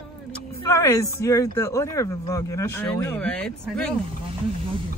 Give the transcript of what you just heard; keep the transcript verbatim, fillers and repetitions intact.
Florence, you're the owner of the vlog. You're not showing. I know, right? I know. I'm just vlogging.